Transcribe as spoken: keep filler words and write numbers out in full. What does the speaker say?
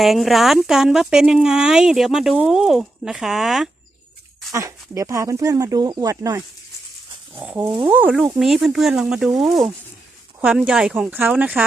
แต่งร้านกันว่าเป็นยังไง เดี๋ยวมาดูนะคะ อ่ะ เดี๋ยวพาเพื่อนๆมาดูอวดหน่อย โห ลูกนี้เพื่อนๆลองมาดู ความใหญ่ของเขานะคะ